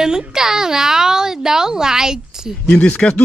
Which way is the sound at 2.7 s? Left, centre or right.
Left.